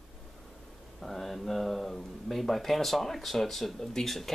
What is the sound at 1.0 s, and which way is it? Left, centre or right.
Speech, centre.